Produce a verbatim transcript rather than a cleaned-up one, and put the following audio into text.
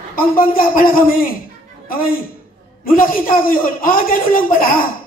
Pangbangga pala kami. Okay. Nung nakita ko yun, ah, ganun lang pala.